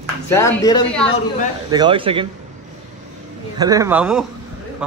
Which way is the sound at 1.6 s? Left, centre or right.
Centre.